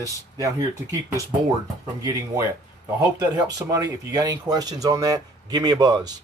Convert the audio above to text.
Down here to keep this board from getting wet. I hope that helps somebody. If you got any questions on that, give me a buzz.